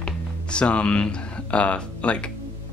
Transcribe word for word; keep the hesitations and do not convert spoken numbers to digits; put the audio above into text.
Some uh, like